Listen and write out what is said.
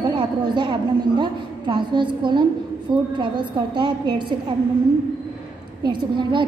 Across the abdomen the transverse colon. Food travels करता है पेट से, एब्डोमेन, पेट से गुजरने के बाद।